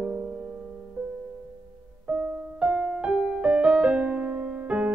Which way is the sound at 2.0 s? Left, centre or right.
Centre.